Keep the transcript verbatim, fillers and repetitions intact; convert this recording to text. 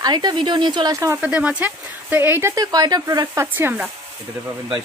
আরেকটা ভিডিও নিয়ে চলে আসলাম আপনাদের মাঝে। তো এইটাতে কয়টা প্রোডাক্ট পাচ্ছি আমরা? এটাতে পাবেন বাইশ।